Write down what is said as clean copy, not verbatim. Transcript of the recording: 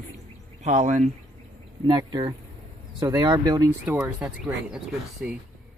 Pollen, nectar. So they are building stores. That's great. That's good to see.